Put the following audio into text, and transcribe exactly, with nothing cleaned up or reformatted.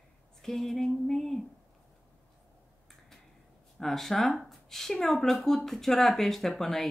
It's killing me. Așa. Și mi-au plăcut ciorapii ăștia până aici.